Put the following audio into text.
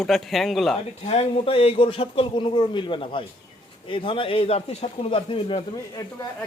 মোটা ঠ্যাংগুলা। ঠ্যাং মোটা, এই গরুর সাথে কোনো গরু মিলবে না ভাই। এই ধরনের এই জার্সির সাথে কোনো জার্সি মিলবে না। তুমি একটু।